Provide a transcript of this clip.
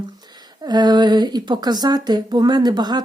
І показати, бо в мене багато.